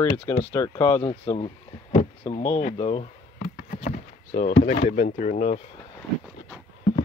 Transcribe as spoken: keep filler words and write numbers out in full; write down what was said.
It's gonna start causing some some mold though. So I think they've been through enough.